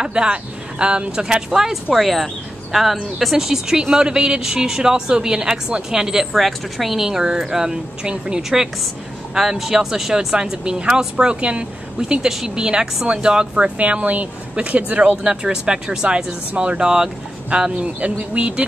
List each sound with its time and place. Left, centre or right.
0.0 s speech: centre
1.7 s speech: centre
6.3 s speech: centre
13.8 s speech: right